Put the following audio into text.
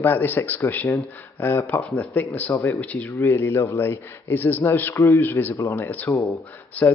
About this Xcushion, apart from the thickness of it, which is really lovely, is there's no screws visible on it at all. So